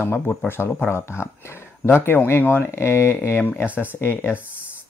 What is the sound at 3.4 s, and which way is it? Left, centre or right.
Speech, left.